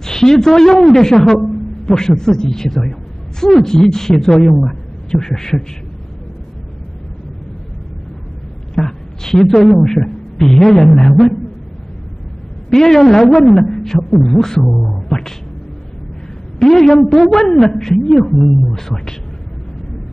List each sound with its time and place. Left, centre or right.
0.0 s a woman's voice: centre
8.7 s a sound: centre
9.4 s speech: centre
12.6 s speech: centre
16.6 s speech: centre